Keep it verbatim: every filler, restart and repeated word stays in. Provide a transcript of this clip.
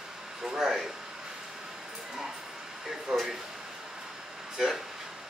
Go ride. Come on. Here, Cody. Sit.